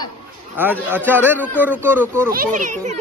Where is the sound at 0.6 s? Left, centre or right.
Centre.